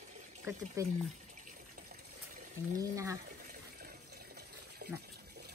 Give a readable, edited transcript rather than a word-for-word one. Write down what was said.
ก็จะเป็น อย่างนี้นะคะ นะ